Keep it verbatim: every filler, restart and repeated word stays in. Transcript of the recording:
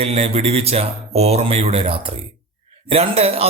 വിടുവിച്ച ഓർമ്മയുടെ രാത്രി. രണ്ട്.